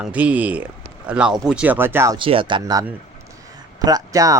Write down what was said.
ที่เราผู้เชื่อพระเจ้าเชื่อกันนั้น พระเจ้า